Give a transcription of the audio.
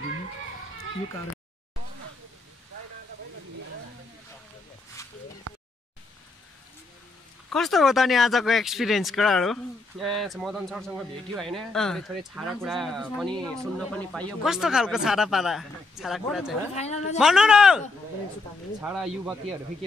यो कारण। कस्तो हो त नि आजको एक्सपिरियन्स केटाहरू? यहाँ मदन सरसँग भेट्यो होइन, थोरै थोरै छाडा कुरा पनि सुन्न पनि पाइयो। कस्तो खालको छाडा पारा छाडा कुरा चाहिँ भन्नु न। छाडा युवतीहरू के।